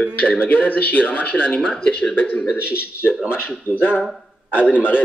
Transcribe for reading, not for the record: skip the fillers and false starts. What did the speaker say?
כשאני מגיע לאיזושהי רמה של אנימציה, של בעצם איזושהי רמה של תזוזה, אז אני מראה.